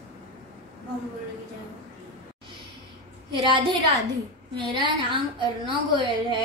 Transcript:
राधे राधे, मेरा नाम अर्णव गोयल है।